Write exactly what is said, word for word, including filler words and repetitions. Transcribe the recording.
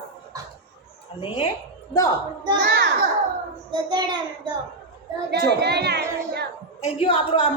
અને દ. જો, થઈ ગયો આપણો આ.